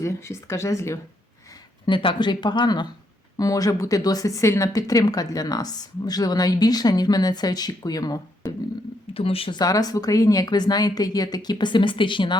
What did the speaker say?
Шістка жезлів. Не так вже й погано. Може бути досить сильна підтримка для нас. Можливо, навіть більша, ніж ми на це очікуємо. Тому що зараз в Україні, як ви знаєте, є такі песимістичні.